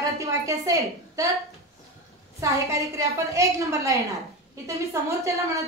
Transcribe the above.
नकारार्थी वाक्य असेल तर सहाय्यकारी क्रियापद एक नंबरला येणार. इथं मी समोरच्याला म्हणत.